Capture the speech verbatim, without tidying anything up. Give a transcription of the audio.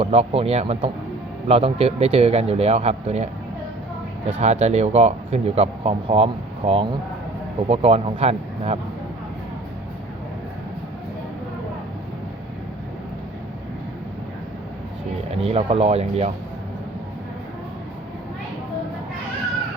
ลล็อกพวกนี้มันต้อง เราต้องเจอได้เจอกันอยู่แล้วครับ ตัวนี้ จะช้าจะเร็วก็ขึ้นอยู่กับความพร้อมของ อุปกรณ์ของท่านนะครับ โอเคอันนี้เราก็รออย่างเดียว